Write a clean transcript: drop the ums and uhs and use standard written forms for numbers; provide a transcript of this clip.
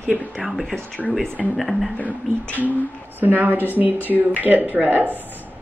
Keep it down because Drew is in another meeting. So now I just need to get dressed.